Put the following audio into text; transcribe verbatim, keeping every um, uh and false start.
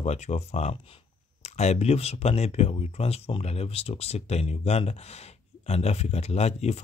At your farm. I believe Super Napier will transform the livestock sector in Uganda and Africa at large if.